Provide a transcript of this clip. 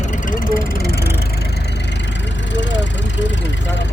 Time బాగుంది. మీకు కూడా పని తేలికవుతుంది.